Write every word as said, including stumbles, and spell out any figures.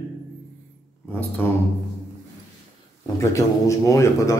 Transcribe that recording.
Hein, c'est un, un placard de rangement, il n'y a pas d'arrière.